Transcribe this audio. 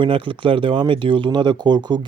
Oynaklıklar devam ediyor. Luna'da korku.